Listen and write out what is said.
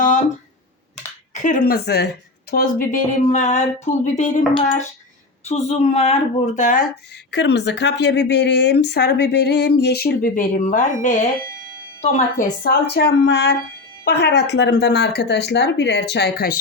Kırmızı toz biberim var, pul biberim var, tuzum var burada. Kırmızı kapya biberim, sarı biberim, yeşil biberim var ve domates salçam var. Baharatlarımdan arkadaşlar birer çay kaşığı.